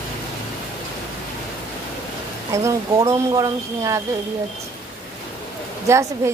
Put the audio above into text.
একদম গরম গরম সিঙ্গারা তৈরি হচ্ছে, জাস্ট।